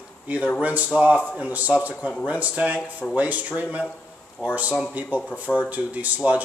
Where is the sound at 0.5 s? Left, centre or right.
Right.